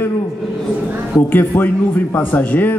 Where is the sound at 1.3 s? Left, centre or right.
Left.